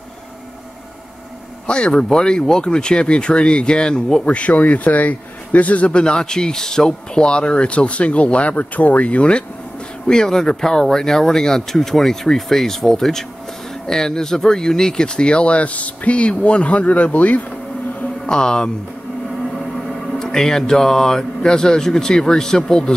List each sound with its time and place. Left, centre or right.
1.7 s speech: left
4.4 s speech: left
10.0 s speech: centre; by 17.5 s left
18.2 s speech: centre
20.2 s speech: centre